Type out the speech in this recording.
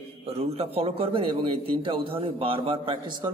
রুলটা follow করবেন এবং এই তিনটা উদাহরণই বারবার প্র্যাকটিস করবেন।